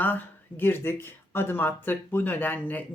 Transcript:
Girdik, adım attık. Bu nedenle.